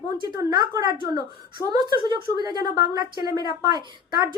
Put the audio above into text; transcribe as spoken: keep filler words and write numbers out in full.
বঞ্চিত না করার জন্য, সমস্ত সুযোগ সুবিধা যেন বাংলার ছেলেমেয়েরা পায় তার।